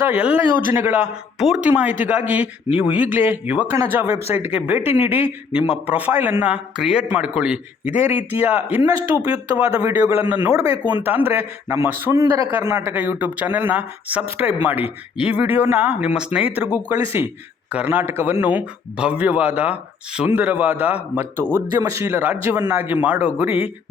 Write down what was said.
ಎಲ್ಲ ಯೋಜನೆಗಳ ಪೂರ್ತಿ ಮಾಹಿತಿಗಾಗಿ ನೀವು ಈಗಲೇ ಯುವಕಣಜ ವೆಬ್ಸೈಟ್ಗೆ ಭೇಟಿ ನೀಡಿ ನಿಮ್ಮ ಪ್ರೊಫೈಲನ್ನು ಕ್ರಿಯೇಟ್ ಮಾಡಿಕೊಳ್ಳಿ. ಇದೇ ರೀತಿಯ ಇನ್ನಷ್ಟು ಉಪಯುಕ್ತವಾದ ವಿಡಿಯೋಗಳನ್ನು ನೋಡಬೇಕು ಅಂತ ಅಂದರೆ ನಮ್ಮ ಸುಂದರ ಕರ್ನಾಟಕ ಯೂಟ್ಯೂಬ್ ಚಾನೆಲ್ನ ಸಬ್ಸ್ಕ್ರೈಬ್ ಮಾಡಿ. ಈ ವಿಡಿಯೋನ ನಿಮ್ಮ ಸ್ನೇಹಿತರಿಗೂ ಕಳಿಸಿ. ಕರ್ನಾಟಕವನ್ನು ಭವ್ಯವಾದ, ಸುಂದರವಾದ ಮತ್ತು ಉದ್ಯಮಶೀಲ ರಾಜ್ಯವನ್ನಾಗಿ ಮಾಡೋ ಗುರಿ.